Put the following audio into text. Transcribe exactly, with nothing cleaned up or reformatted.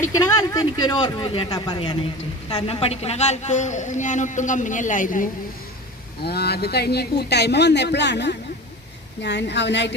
പഠിക്കണ കാലത്ത് എനിക്കൊരു ഓർമ്മയില്ല കേട്ടാ പറയാനായിട്ട്. കാരണം പഠിക്കണ കാലത്ത് ഞാൻ ഒട്ടും കമ്പനിയല്ലായിരുന്നു. ആ, അത് കഴിഞ്ഞ് ഈ കൂട്ടായ്മ വന്നപ്പോഴാണ് ഞാൻ അവനായിട്ട്.